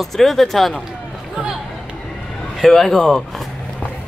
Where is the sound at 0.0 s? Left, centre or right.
Centre.